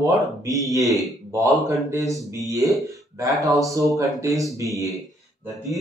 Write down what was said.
What? BA. Ball contains BA, bat also contains BA. That